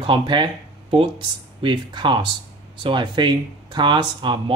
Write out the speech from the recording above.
Compare boats with cars. So I think cars are more.